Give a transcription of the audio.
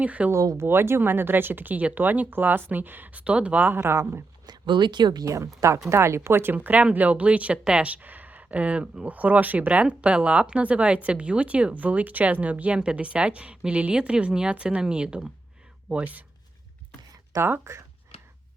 Hello Body. У мене, до речі, такий є тонік класний, 102 грами. Великий об'єм. Так, далі. Потім крем для обличчя теж хороший бренд, P-Lab називається Beauty, величезний об'єм 50 мл з ніацинамідом. Ось. Так.